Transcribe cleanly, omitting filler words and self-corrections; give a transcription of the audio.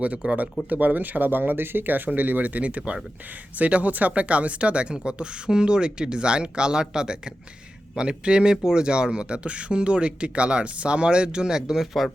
যোগাযোগ করে অর্ডার করতে পারবেন, সারা বাংলাদেশেই ক্যাশ অন ডেলিভারিতে নিতে পারবেন। সো এটা হচ্ছে আপনার কামিজটা, দেখেন কত সুন্দর একটি ডিজাইন, কালারটা দেখেন, মানে প্রেমে পড়ে যাওয়ার মতো এত সুন্দর একটি কালার, সামারের জন্য একদমই।